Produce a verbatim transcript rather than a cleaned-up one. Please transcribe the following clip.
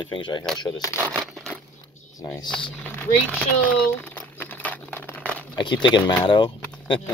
Fingers right here. I'll show this again. It's nice. Rachel. I keep thinking Maddow.